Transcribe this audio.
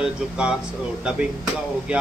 जो का डबिंग का हो गया।